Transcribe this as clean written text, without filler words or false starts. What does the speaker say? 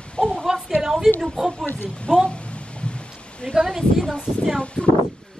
On va voir ce qu'elle a envie de nous proposer. Bon, je vais quand même essayer d'insister un tout petit peu.